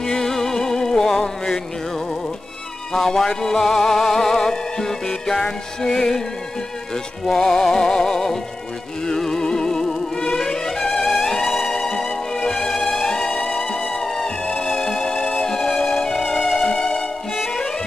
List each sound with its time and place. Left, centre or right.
0.0 s music: centre
2.9 s music: centre
7.2 s music: centre
14.5 s music: left
15.4 s music: centre